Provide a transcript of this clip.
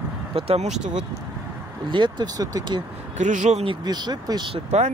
Потому что вот лето все-таки, крыжовник без шипы, с шипами.